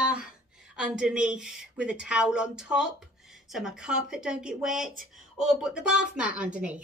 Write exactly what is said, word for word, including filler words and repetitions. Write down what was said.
Underneath with a towel on top so my carpet don't get wet, or put the bath mat underneath.